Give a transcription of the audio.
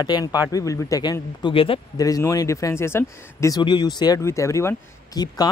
A and part B will be taken together. There is no any differentiation. This video you shared with everyone. Keep calm.